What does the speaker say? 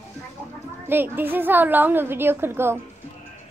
Like, this is how long a video could go.